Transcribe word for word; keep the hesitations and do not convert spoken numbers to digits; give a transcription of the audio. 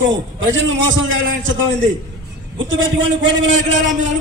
ప్రజలను మోసం చేయడానికి సిద్ధమైంది. గుర్తుపెట్టుకోండి కూటమి నాయకులారా, మీరు.